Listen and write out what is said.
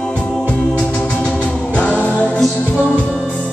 Nais ko.